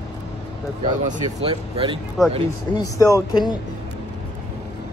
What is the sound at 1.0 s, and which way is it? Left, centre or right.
Speech, centre.